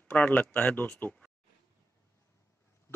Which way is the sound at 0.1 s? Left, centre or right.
Left.